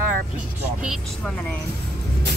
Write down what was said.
Peach lemonade.